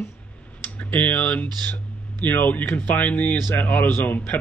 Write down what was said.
And you know, you can find these at AutoZone.